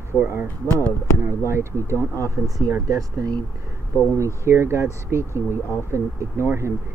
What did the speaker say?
For our love and our light, we don't often see our destiny, but when we hear God speaking, we often ignore him.